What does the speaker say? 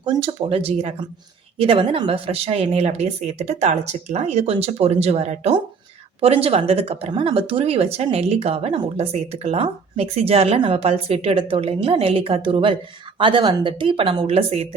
கொஞ்சம் போல் ஜீரகம். இதை வந்து நம்ம ஃப்ரெஷ்ஷாக எண்ணெயில் அப்படியே சேர்த்துட்டு தாளிச்சிக்கலாம். இது கொஞ்சம் பொரிஞ்சு வரட்டும். பொரிஞ்சு வந்ததுக்கப்புறமா நம்ம துருவி வச்ச நெல்லிக்காவை நம்ம உள்ளே சேர்த்துக்கலாம். மிக்சி ஜாரில் நம்ம பல்ஸ் விட்டு எடுத்தோம் இல்லைங்களா நெல்லிக்காய் துருவல், அதை வந்துட்டு இப்போ நம்ம உள்ளே சேர்த்து.